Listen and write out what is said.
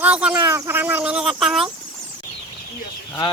Guys, আমার ফার্মের ম্যানেজারটা হয়।